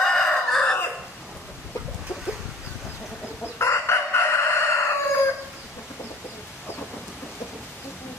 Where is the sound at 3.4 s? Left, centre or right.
Left.